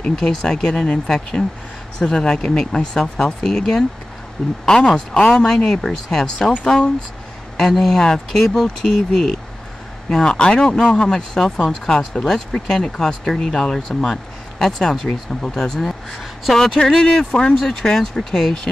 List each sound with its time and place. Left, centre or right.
0.0 s speech: centre
7.5 s a woman's voice: centre
10.0 s speech: centre